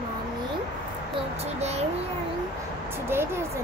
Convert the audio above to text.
Mommy. So today there's a